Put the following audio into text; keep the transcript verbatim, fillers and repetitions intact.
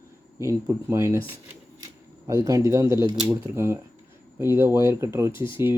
Input minus, அதுக்காண்டி தான் இந்த லெக்கு கொடுத்துருக்காங்க. இதை ஒயர் கட்டரை வச்சு சீவி.